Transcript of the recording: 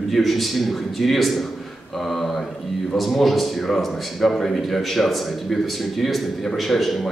Людей очень сильных, интересных, и возможностей разных себя проявить и общаться. И тебе это все интересно, и ты не обращаешь внимания.